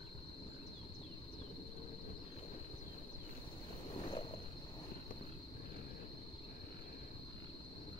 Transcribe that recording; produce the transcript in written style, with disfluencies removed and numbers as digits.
(no speech)